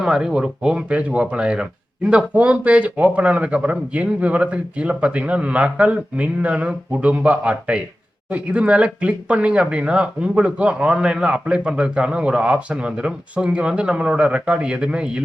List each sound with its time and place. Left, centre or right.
0.0 s speech: centre